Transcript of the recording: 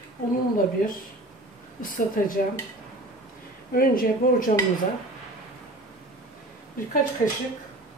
Onunla bir ıslatacağım. Önce borcamıza birkaç kaşık.